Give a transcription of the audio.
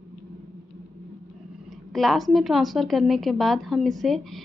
glass में transfer करने के बाद हम इसे